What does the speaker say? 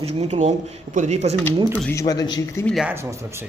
Vídeo muito longo, eu poderia fazer muitos vídeos mais antigos, que tem milhares pra mostrar pra vocês.